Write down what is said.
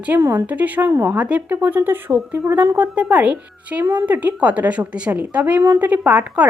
যে মন্ত্রটি স্বয়ং মহাদেবকে পর্যন্ত শক্তি প্রদান করতে পারে, সেই মন্ত্রটি কতটা শক্তিশালী। তবে এই মন্ত্রটি পাঠ করা।